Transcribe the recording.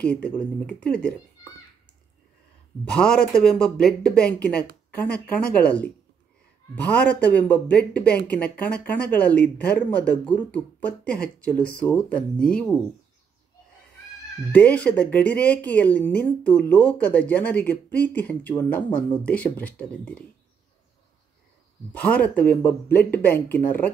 ಸಂಕೇತಗಳು ನಿಮಗೆ ತಿಳಿದಿರಬೇಕು. ಭಾರತವೆಂಬ ಬ್ಲಡ್ ಬ್ಯಾಂಕಿನ ಕಣ ಕಣಗಳಲ್ಲಿ, ಭಾರತವೆಂಬ ಬ್ಲಡ್ ಬ್ಯಾಂಕಿನ ಕಣ ಕಣಗಳಲ್ಲಿ ಧರ್ಮದ ಗುರುತು ಪತ್ತೆ ಹಚ್ಚಲು ಸೋತ ನೀವು ದೇಶದ ಗಡಿರೇಖೆಯಲ್ಲಿ ನಿಂತು ಲೋಕದ ಜನರಿಗೆ ಪ್ರೀತಿ ಹಂಚುವ ನಮ್ಮನ್ನು ದೇಶಭ್ರಷ್ಟರೆಂದಿರಿ. ಭಾರತವೆಂಬ ಬ್ಲಡ್ ಬ್ಯಾಂಕಿನ.